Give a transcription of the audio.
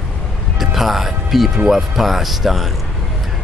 The people who have passed on.